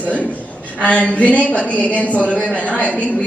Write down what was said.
And Vinay பத்தி again சொல்லவே வேணாம். I think.